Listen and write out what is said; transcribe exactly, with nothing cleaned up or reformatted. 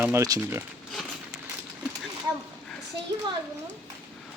Yanlar için diyor. Ya, şeyi var bunun.